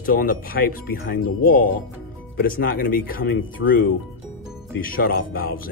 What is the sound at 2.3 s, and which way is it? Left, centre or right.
Speech, left.